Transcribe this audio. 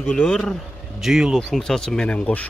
Күзгүлөр жыйылуу функциясы менен кошо.